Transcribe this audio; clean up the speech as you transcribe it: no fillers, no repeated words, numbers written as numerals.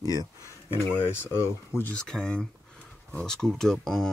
Yeah. Anyways, we just came, scooped up.